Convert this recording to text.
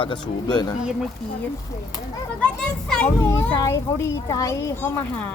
กระสูบด้วยนะ กรีดไม่กรีด เขาดีใจเขาดีใจเขามาหา